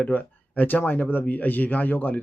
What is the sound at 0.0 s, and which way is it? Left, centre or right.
Speech, left.